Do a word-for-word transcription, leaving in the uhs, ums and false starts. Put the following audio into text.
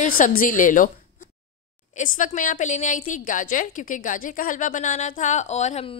सब्ज़ी ले लो। इस वक्त मैं यहाँ पे लेने आई थी गाजर, क्योंकि गाजर का हलवा बनाना था और हम।